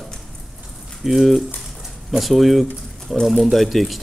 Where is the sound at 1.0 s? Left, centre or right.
Centre.